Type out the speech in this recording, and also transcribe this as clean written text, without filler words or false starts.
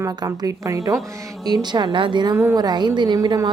நம்ம கம்ப்ளீட் பண்ணிட்டோம். இன்ஷா அல்லாஹ் தினமும் ஒரு 5 நிமிடமாவது.